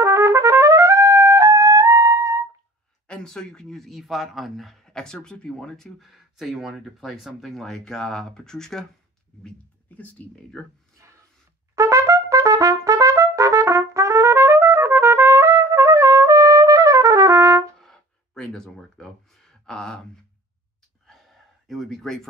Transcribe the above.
And so you can use E flat on excerpts if you wanted to. Say you wanted to play something like Petrushka. I think it's D major. Brain doesn't work though. It would be great for